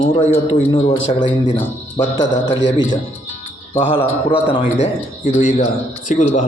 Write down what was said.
150-200 ವರ್ಷಗಳ ಹಿಂದಿನ ಭತ್ತದ ತಳಿಯ ಬೀಜ ಬಹಳ ಪುರಾತನವಾಗಿದೆ. ಇದು ಈಗ ಸಿಗುವುದು ಬಹಳ.